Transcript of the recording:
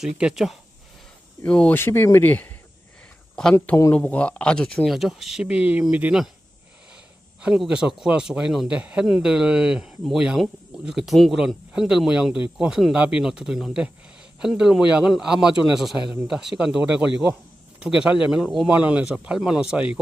수 있겠죠. 요 12mm 관통 노브가 아주 중요하죠. 12mm는 한국에서 구할 수가 있는데 핸들 모양, 이렇게 둥그런 핸들 모양도 있고 큰 나비 너트도 있는데 핸들 모양은 아마존에서 사야 됩니다. 시간도 오래 걸리고 두 개 살려면 5만원에서 8만원 사이고.